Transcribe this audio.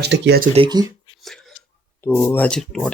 কি আছে দেখি। তো আজ একটু।